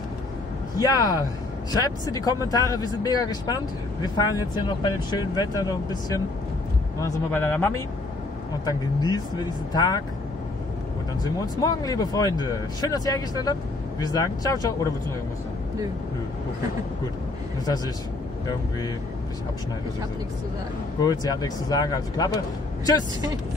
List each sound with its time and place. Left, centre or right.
0.7 s speech: centre
11.6 s speech: centre
21.0 s speech: centre